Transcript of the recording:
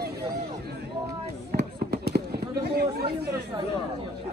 Надо было своим бросать.